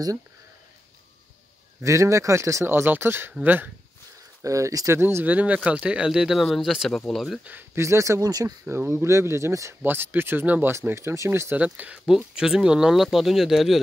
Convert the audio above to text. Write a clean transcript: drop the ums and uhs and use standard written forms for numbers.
Verim ve kalitesini azaltır ve istediğiniz verim ve kaliteyi elde edememenize sebep olabilir. Bizler ise bunun için uygulayabileceğimiz basit bir çözümden bahsetmek istiyorum. Şimdi sizlere bu çözüm yolunu anlatmadan önce değerli